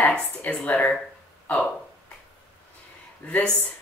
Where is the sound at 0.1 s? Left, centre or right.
Centre.